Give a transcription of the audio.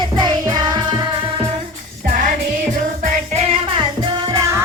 యేసయ్యా. దావీదు పట్టణమందు.